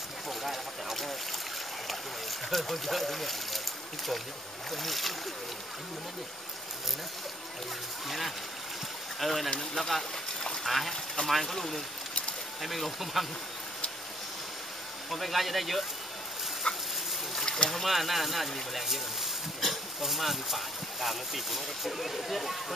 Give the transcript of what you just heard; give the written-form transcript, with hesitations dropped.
ส่งได้แล้วครับแต่เอาแค่ คนเยอะที่เนี่ย ที่โป่งนี่ไอ้นี่ ไอ้นี่มันนี่อะไรนะไอ้เนี่ยนะ เออนั่นแล้วก็ หาให้ประมาณเขาลูกนึง ให้แม่งลงประมาณ พอแม่งร้ายจะได้เยอะ ตรงพม่าน่าจะมีแมลงเยอะ ตรงพม่ามีป่า ด่านมันปิดไม่ได้ เนี่ย